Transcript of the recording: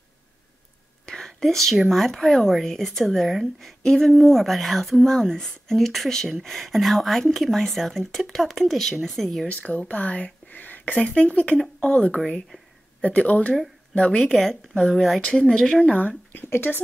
This year, my priority is to learn even more about health and wellness and nutrition and how I can keep myself in tip-top condition as the years go by. Because I think we can all agree that the older that we get, whether we like to admit it or not, it doesn't